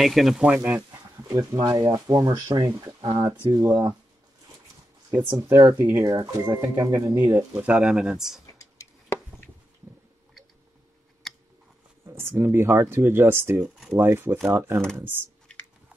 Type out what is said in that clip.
Make an appointment with my former shrink to get some therapy here, because I think I'm going to need it without Eminence. It's going to be hard to adjust to, life without Eminence.